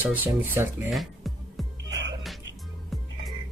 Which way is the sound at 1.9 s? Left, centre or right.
Right.